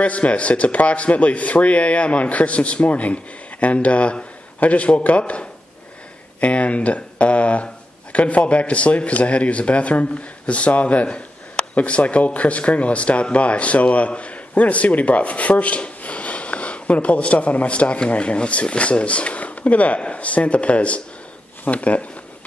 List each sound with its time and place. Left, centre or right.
0.0 s speech: left